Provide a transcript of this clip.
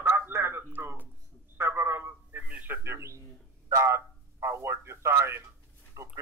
That led us to several initiatives that were designed to